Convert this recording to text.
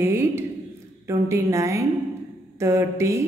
8, 29, 30.